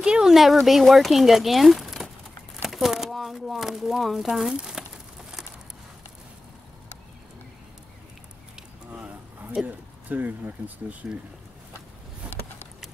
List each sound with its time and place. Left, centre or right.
0.0 s speech: centre
9.6 s speech: centre
10.0 s speech: right